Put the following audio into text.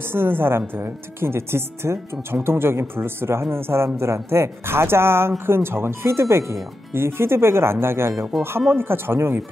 쓰는 사람들, 특히 이제 dist, 좀 정통적인 블루스를 하는 사람들한테 가장 큰 적은 피드백이에요. 이 피드백을 안 나게 하려고 하모니카 전용.